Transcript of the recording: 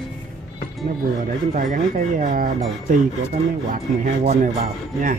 Nó vừa để chúng ta gắn cái đầu ti của cái máy quạt 12V này vào nha.